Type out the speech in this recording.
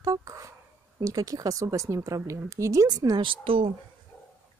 Так, никаких особо с ним проблем. Единственное, что